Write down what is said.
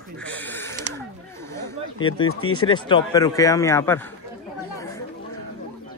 ये तो इस तीसरे स्टॉप पे रुके हम यहाँ पर।